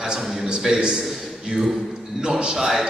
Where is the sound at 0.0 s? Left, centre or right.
Centre.